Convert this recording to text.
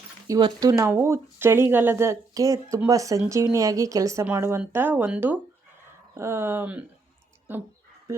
ಇವತ್ತು ನಾವು ಚಳಿಗಾಲದಕ್ಕೆ ತುಂಬ ಸಂಜೀವಿನಿಯಾಗಿ ಕೆಲಸ ಮಾಡುವಂಥ ಒಂದು.